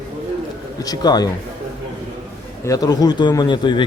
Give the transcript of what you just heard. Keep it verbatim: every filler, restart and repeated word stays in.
І чекаю. Я торгую тою монетою, в